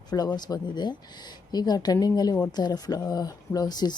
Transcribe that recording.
Flowers ಬಂದಿದೆ. ಈಗ ಟ್ರೆಂಡಿಂಗಲ್ಲಿ ಓಡ್ತಾ ಇರೋ ಬ್ಲೌಸಸ್.